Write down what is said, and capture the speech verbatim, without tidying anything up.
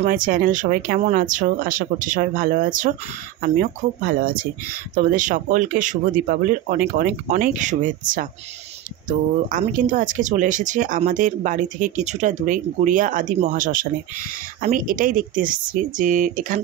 My channel. সবাই কেমন আছো? আশা করছি সবাই ভালো আছো। আমিও খুব ভালো আছি। তোমাদের সকলকে শুভ দীপাবলির অনেক অনেক অনেক শুভেচ্ছা। তো আমি কিন্তু আজকে চলে এসেছি আমাদের বাড়ি থেকে কিছুটা দূরে গড়িয়া আদি মহাশ্মশানে। আমি এটাই দেখতে এসেছি যে এখান।